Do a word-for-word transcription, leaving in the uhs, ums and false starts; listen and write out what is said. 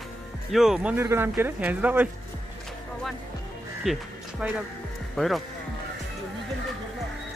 यो मन्दिरको नाम के अरे यहाँ त? ओइ के? भैरव। भैरव।